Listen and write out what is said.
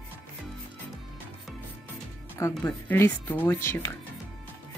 Как бы листочек.